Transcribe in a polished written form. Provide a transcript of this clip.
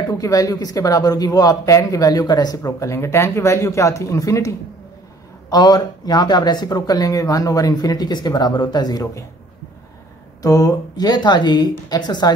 2 की वैल्यू किसके बराबर होगी, वो आप tan की वैल्यू का रेसिप्रोकल लेंगे। tan की वैल्यू क्या थी, इन्फिनिटी, और यहाँ पे आप रेसिप्रोकल लेंगे 1 ओवर इन्फिनिटी किसके बराबर होता है, 0 के। तो ये था जी एक्सरसाइज।